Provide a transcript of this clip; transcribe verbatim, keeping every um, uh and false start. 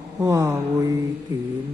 化微尘。